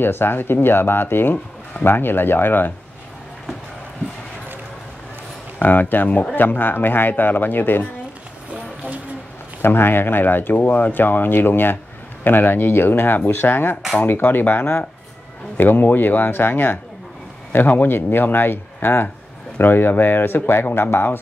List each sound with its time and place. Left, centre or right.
0.0 s speech: left
1.3 s a sound: left
1.9 s speech: left
5.6 s a man's voice: left
9.6 s a man's voice: left